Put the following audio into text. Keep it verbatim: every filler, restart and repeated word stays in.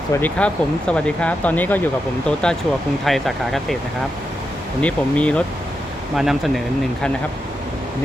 สวัสดีครับผมสวัสดีครับ ตอนนี้ก็อยู่กับผมโตต้าชัวร์กรุงไทยสาขาเกษตรนะครับ วันนี้ผมมีรถ มานำเสนอหนึ่งคันนะครับ